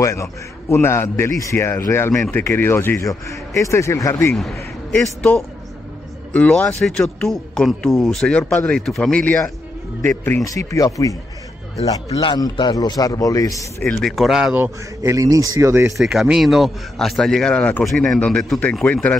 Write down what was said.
Bueno, una delicia realmente, querido Gillo. Este es el jardín. Esto lo has hecho tú con tu señor padre y tu familia de principio a fin. Las plantas, los árboles, el decorado, el inicio de este camino hasta llegar a la cocina en donde tú te encuentras.